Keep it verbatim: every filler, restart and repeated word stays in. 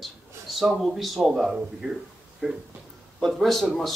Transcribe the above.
Some will be sold out over here, okay? But the rest of them are.